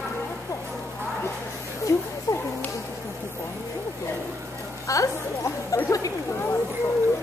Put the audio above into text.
You guys are very interesting people. I'm kind of Us? Yeah. We're just.